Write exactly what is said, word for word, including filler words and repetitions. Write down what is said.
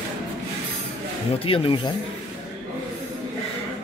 Wat die aan het doen zijn?